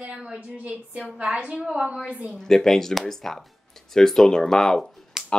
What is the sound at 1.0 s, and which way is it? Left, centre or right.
Speech, centre.